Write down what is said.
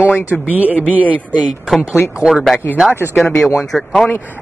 Going to be a complete quarterback. He's not just going to be a one-trick pony.